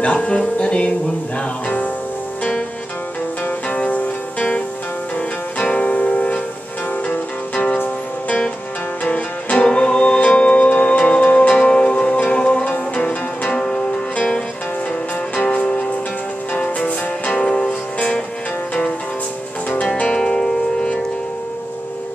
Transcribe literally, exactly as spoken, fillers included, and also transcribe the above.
Not for anyone now. Whoa.